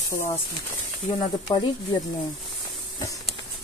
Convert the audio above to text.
Классно. Ее надо полить, бедную.